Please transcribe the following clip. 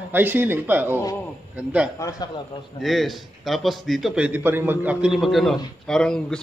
High ceiling pa, oh. Oo. Ganda. Para sa clubhouse na. Yes. Tapos dito pwede pa rin actually mag ano, parang gusto.